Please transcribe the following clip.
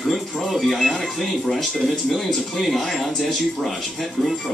Groom Pro, the ionic cleaning brush that emits millions of cleaning ions as you brush. Pet Groom Pro.